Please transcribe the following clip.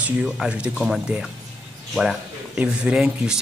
Sur ajouter commentaire. Voilà. Et vous verrez un curseur.